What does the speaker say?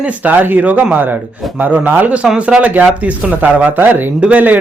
Star హీరోగా మారాడు. మరో 4 సంవత్సరాల గ్యాప్ తీసుకున్న తర్వాత 2007.